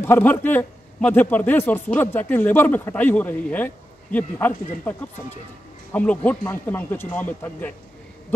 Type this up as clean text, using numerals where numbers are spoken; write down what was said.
भर भर के मध्य प्रदेश और सूरत जाके लेबर में खटाई हो रही है। ये बिहार की जनता कब समझेगी? हम लोग वोट मांगते मांगते चुनाव में थक गए।